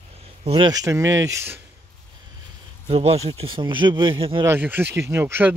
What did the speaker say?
W resztę miejsc. Zobaczyć, czy są grzyby. Jak na razie wszystkich nie obszedłem.